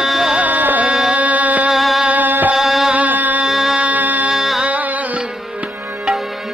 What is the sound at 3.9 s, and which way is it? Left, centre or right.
Music, right.